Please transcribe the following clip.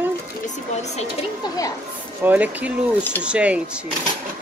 Esse body sai R$ 30. Olha que luxo, gente.